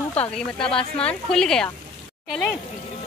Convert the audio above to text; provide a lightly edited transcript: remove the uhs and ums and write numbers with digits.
धूप आ गई, मतलब आसमान खुल गया। चले।